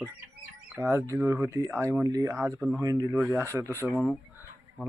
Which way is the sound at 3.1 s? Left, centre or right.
Right.